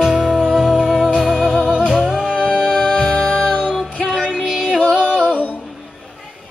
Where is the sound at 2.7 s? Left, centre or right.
Centre.